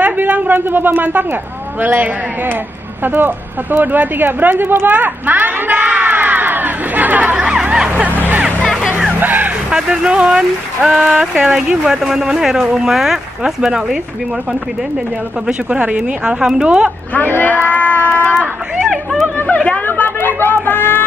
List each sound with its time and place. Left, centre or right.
0.0 s a sound: right
0.6 s a woman's voice: right
7.3 s speech: centre
9.2 s music: right
9.7 s speech: centre
15.4 s speech: right
17.1 s speech: left
19.3 s a sound: left
19.9 s speech: left